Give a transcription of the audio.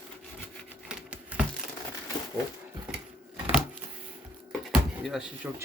Оп. Ящичок.